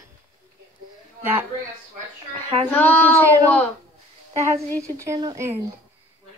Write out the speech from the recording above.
That has a YouTube channel. That has a YouTube channel, and.